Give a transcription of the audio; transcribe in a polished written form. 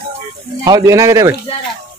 ಹೌದು, ಏನಾಗಿದೆ ಬೈ?